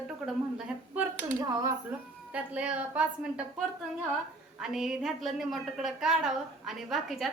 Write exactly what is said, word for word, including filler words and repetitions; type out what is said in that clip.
तुकडं म्हणलं ह्यात परतून घ्यावं आपलं, त्यातलं पाच मिनटं परतून घ्यावं आणि ह्यातलं निम्मं तुकडं काढावं आणि बाकीच्यात.